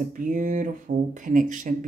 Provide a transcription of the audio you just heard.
A beautiful connection.